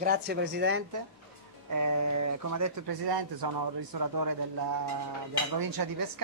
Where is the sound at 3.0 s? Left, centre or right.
Right.